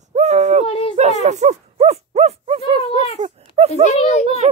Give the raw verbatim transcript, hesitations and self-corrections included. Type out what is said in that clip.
What is that? Snorlax! What do you want?